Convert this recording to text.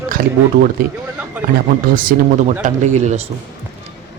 खाली बोट ओढते आणि आपण रस्सीने मधोमध टांगले गेलेलो असतो.